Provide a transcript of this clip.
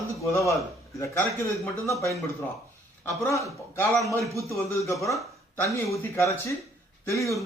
உதவாது. இதை கரைக்கிறதுக்கு மட்டும்தான் பயன்படுத்துகிறோம். அப்புறம் காளான் மாதிரி பூத்து வந்ததுக்கப்புறம் தண்ணியை ஊற்றி கரைச்சி தெளிவு.